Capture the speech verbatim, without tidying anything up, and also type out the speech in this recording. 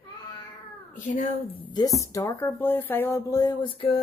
You know, this darker blue, phthalo blue, was good.